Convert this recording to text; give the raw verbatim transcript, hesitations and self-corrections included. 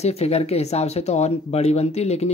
Figure के हिसाब से तो और बड़ी बनती, लेकिन।